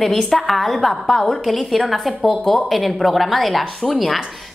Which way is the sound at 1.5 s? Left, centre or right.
Centre.